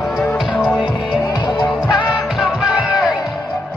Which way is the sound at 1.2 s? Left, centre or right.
Left.